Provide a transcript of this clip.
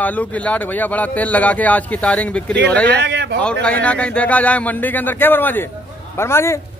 आलू की लाट भैया बड़ा तेल लगा के आज की तारीख बिक्री हो रही है। और कहीं ना कहीं देखा जाए मंडी के अंदर क्या वर्मा जी, वर्मा जी।